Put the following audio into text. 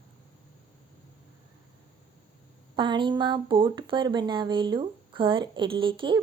પાણીમાં બોટ પર બનાવેલું ઘર એટલે કે.